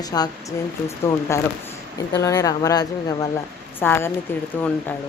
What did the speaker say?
Shock చూస్తూ ఉంటారు. ఇంతలోనే రామరాజు ఇక వాళ్ళ సాగర్ని తిడుతూ ఉంటాడు.